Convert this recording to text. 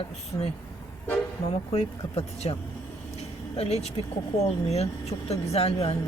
Üstüne mama koyup kapatacağım. Öyle hiçbir koku olmuyor. Çok da güzel yani.